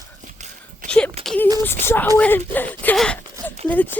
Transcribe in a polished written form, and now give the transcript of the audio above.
Szybkim strzałem lecę, lecę.